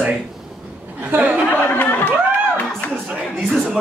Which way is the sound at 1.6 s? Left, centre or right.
Left.